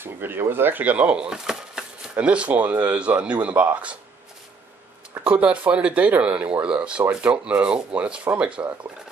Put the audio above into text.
Video is I actually got another one, and this one is new in the box. I could not find any data on it anywhere though, so I don't know when it's from exactly.